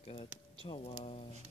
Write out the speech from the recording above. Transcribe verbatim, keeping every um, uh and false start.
Kecoa.